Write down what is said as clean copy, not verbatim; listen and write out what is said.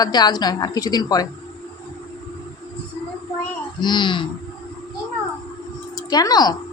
Birthday আজ নয়, আর কিছুদিন পরে। হুম। কেন?